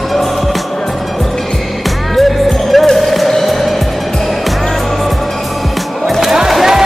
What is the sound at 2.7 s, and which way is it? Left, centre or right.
Music, centre.